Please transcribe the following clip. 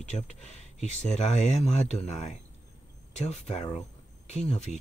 Egypt, he said, I am Adonai. Tell Pharaoh, king of Egypt.